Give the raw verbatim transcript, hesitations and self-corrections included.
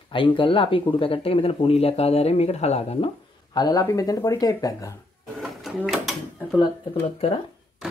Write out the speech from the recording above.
අයින් කරලා අපි කුඩු පැකට් එක මෙතන පුනීලයක් ආධාරයෙන් මේකට හලා ගන්නවා. හලලා අපි මෙතනට පොඩි ටේප් එකක් ගන්නවා. මෙහෙම ඇතුළත් ඇතුළත් කරා.